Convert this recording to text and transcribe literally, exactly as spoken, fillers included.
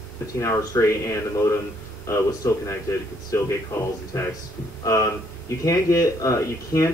fifteen hours straight, and the modem uh, was still connected. You could still get calls and texts. Um, you can get, uh, you can.